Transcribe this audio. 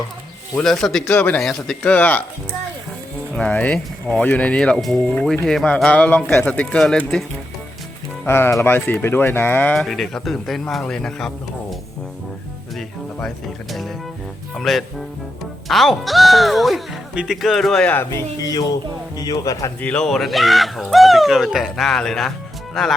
โอ้ยแล้วสติกเกอร์ไปไหนอะสติกเกอร์อะ ไหน อ๋อ อยู่ในนี้เหรอ โอ้โห เท่มากอ่ะลองแกะสติกเกอร์เล่นสิ ระบายสีไปด้วยนะ เด็กๆเขาตื่นเต้นมากเลยนะครับ โอ้โห ดูดิ ระบายสีกันใหญ่เลยออมเล็ต เอ้า โอ้ยมีสติกเกอร์ด้วยอ่ะ มีกิยูกิยูกับทันจิโร่นั่นเองโอ้โหสติกเกอร์ไปแตะหน้าเลยนะ น่ารัก